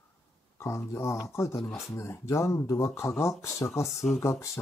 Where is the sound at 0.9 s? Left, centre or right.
Left.